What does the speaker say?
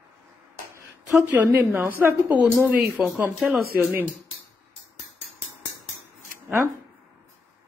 Talk your name now so that people will know where you from come. Tell us your name. Huh?